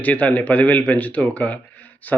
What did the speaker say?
జీతాన్ని 10,000 పెంచుతూ ఒక.